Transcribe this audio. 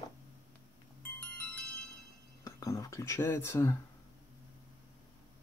Так, она включается.